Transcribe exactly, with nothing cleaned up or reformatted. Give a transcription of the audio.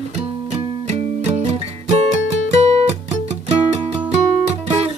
(no speech)